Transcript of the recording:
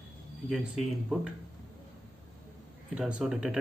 You can see input. It also detected.